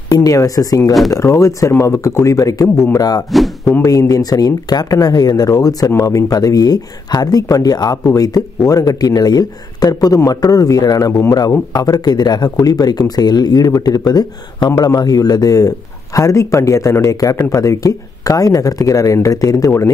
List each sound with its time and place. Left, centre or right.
0.1 s speech: left